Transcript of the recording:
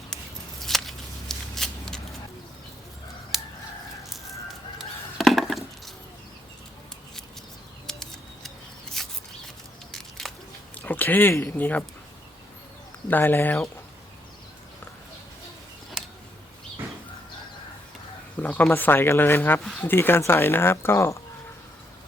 โอเค นี่ครับ ได้แล้ว เราก็มาใส่กันเลยนะครับ วิธีการใส่นะครับก็